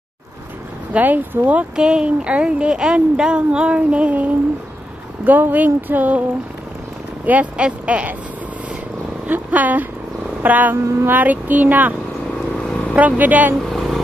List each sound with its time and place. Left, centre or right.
0.9 s speech: right
1.8 s a woman's voice: centre
7.2 s speech: centre
9.3 s speech: right
12.9 s speech: right
13.7 s vehicle: centre